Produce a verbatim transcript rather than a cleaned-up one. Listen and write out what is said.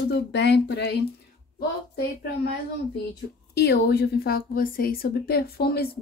Tudo bem por aí? Voltei para mais um vídeo e hoje eu vim falar com vocês sobre perfumes.